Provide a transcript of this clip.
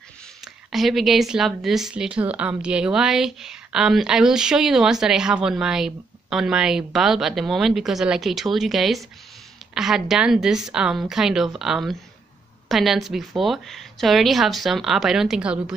I hope you guys love this little DIY. I will show you the ones that I have on my bulb at the moment, because like I told you guys, I had done this kind of pendants before, so I already have some up. I don't think I'll be